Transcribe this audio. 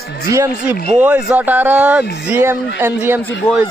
GMC boys 18, NGMC boys।